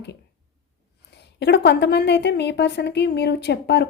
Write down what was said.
ఇక్కడ కొంతమంది అయితే మీ పర్సన్కి మీరు చెప్పారు.